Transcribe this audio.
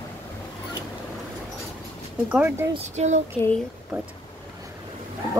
The garden's still okay, but the